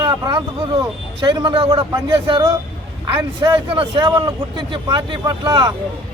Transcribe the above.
ప్రాంతపు చైర్మన్గా కూడా పనిచేశారు. ఆయన చేసిన సేవలను గుర్తించి పార్టీ పట్ల